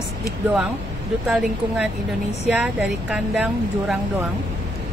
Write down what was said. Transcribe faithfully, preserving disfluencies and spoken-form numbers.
Dik Doank, Duta Lingkungan Indonesia dari Kandang Jurang Doang.